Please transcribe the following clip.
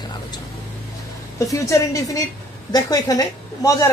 আলোচনা করব। তো ফিউচার ইনডিফিনিট দেখো, এখানে মজার।